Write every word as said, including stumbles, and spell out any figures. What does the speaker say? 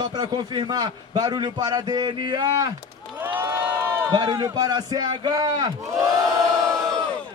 Só pra confirmar, barulho para D N A, barulho para C H.